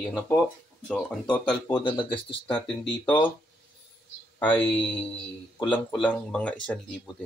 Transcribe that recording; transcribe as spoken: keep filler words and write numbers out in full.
Yan na po. So, ang total po na nagastos natin dito ay kulang-kulang mga isang libo din.